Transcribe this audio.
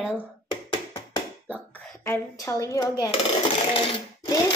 Look, I'm telling you again. And this